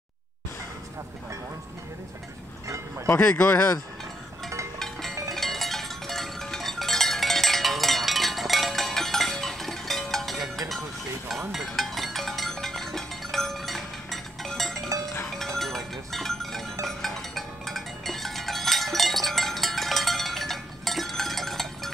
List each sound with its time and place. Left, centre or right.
3.3 s speech: centre
4.7 s music: centre